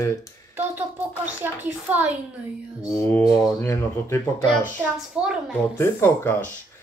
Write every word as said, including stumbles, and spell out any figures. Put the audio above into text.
To to pokaż, jaki fajny jest. Ło, nie no, to ty To jak pokaż. Transformers. To ty pokaż.